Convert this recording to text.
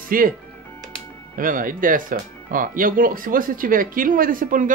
Tá vendo? Ele desce, ó. Ó, se você estiver aqui, ele não vai descer pra lugar.